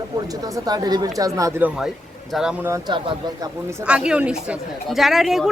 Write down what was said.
পরিচিত আছে তার ডেলিভারি চার্জ না দিলেও হয়। যারা মনে হয় 4-5 বার কাপড় নিছে আগেও নিচ্ছে। যারা।